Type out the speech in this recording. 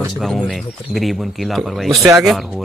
गाँव में गरीब उनकी लापरवाही उससे आगे? हो।